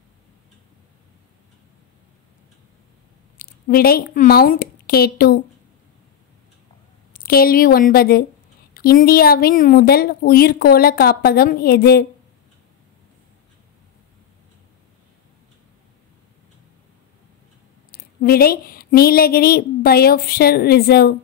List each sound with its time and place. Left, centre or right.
3.3 s a woman's voice: left
7.2 s a woman's voice: left
17.9 s a woman's voice: left